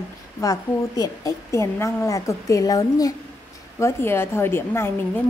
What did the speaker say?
Và khu tiện ích tiềm năng là cực kỳ lớn nha. Với thì thời điểm này mình với.